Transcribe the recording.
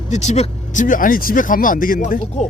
이제 집에, 아니, 집에 가면 안 되겠는데? 와, 더 커.